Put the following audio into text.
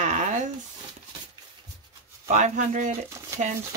Has 500, 10,